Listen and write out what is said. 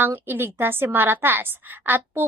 Iligtas si Maratas at